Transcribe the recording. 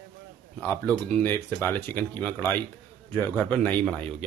आप लोग ने इससे पहले चिकन कीमा कढ़ाई जो है घर पर नहीं बनाई होगी।